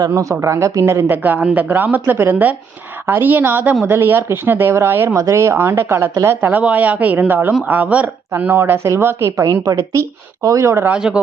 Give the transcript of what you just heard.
சொல்கிறாங்க. பின்னர் அந்த கிராமத்தில் பிறந்த அரியநாத முதலியார் கிருஷ்ணதேவராயர் மதுரையை ஆண்ட காலத்தில் தளவாயாக இருந்தாலும் அவர் தன்னோட செல்வாக்கை பயன்படுத்தி கோவிலோட.